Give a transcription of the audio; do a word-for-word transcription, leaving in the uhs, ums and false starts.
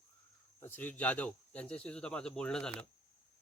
श्री जाधव यांच्याशी सुद्धा माझं बोलणं झालं.